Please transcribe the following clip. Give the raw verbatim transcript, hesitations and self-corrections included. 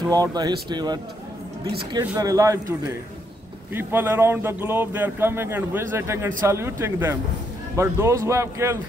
Throughout the history, but these kids are alive today. People around the globe, they are coming and visiting and saluting them. But those who have killed,